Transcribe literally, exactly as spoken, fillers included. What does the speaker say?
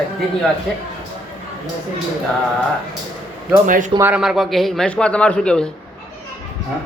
બધી વાત છે. હા, જો મહેશ કુમાર અમારે કોઈ કહે. મહેશ કુમાર, તમારું શું કહેવું છે?